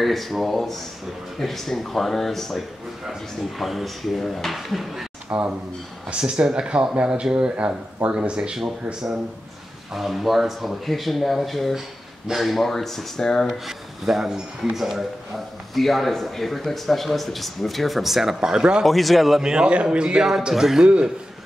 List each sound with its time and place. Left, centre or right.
0.0 s speech: centre
5.3 s speech: right
9.9 s speech: centre
13.7 s speech: centre
18.9 s speech: centre
19.4 s speech: centre
19.7 s speech: right
20.5 s speech: centre
20.8 s speech: right